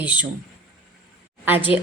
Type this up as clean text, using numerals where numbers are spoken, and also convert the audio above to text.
આજે.